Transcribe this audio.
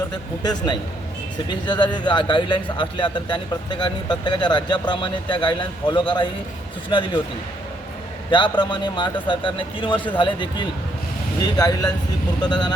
तर ते कुठेच नाही. सीबीएसईच्या जरी गाईडलाईन्स असल्या तर त्यांनी प्रत्येकाने प्रत्येकाच्या राज्याप्रमाणे त्या गाईडलाईन्स फॉलो करा ही सूचना दिली होती. त्याप्रमाणे महाराष्ट्र सरकारने 3 वर्ष झाले देखील ही गाईडलाईन्सची पूर्तता.